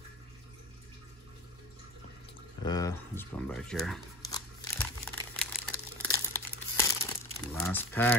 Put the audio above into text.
Let's put them back here. Last pack.